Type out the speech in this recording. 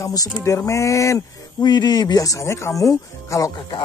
Kamu Spiderman. Widih, biasanya kamu kalau kakak